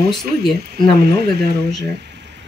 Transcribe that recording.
Услуги намного дороже.